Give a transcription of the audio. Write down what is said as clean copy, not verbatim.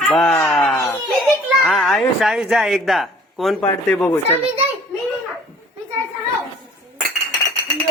बा. हा आयुष, आयुष जा एकदा. कोण पाडते बघू, चल.